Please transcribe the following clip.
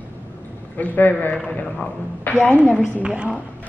It's very rare if I get a hot one. Yeah, I never see you get hot.